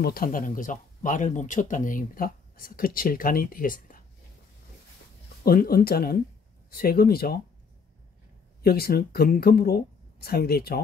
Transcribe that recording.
못한다는 거죠. 말을 멈췄다는 얘기입니다. 그래서 그칠간이 되겠습니다. 은자는 쇠금이죠. 여기서는 금금으로 사용되어 있죠.